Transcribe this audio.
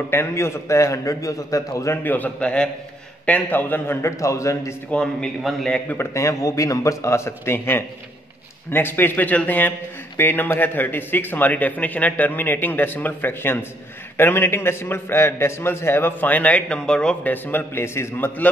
10 भी हो सकता है, 100 भी हो सकता है, 1000 भी हो सकता है, 10,000, 100,000 जिसको हम 1 लाख भी पढ़ते हैं, वो भी नंबर्स आ सकते हैं। नेक्स्ट पेज पे चलते हैं, पेज नंबर है 36। हमारी डेफिनेशन है terminating decimal fractions. Terminating decimals have a finite number of decimal places. मतलब